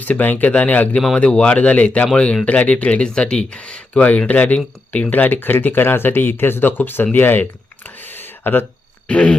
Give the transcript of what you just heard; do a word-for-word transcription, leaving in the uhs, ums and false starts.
C बँकेत आणि अग्रिमामध्ये वाढ झाली. त्यामुळे इंट्राडे ट्रेडिंगसाठी किंवा इंट्राडे इंट्राडे खरेदी करण्यासाठी इथे सुद्धा खूप संधी आहेत. आता.